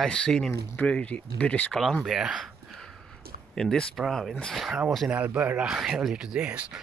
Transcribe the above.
I've seen in British Columbia, in this province. I was in Alberta earlier to this.